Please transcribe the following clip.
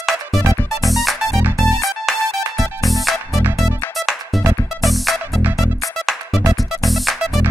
(no speech)